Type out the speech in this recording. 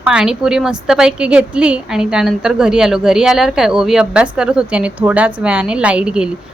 पाणीपुरी मस्तपैकी घेतली आणि त्यानंतर घरी आलो. घरी आल्यावर काय, ओवी अभ्यास करत होती आणि थोड्याच वेळाने लाईट गेली.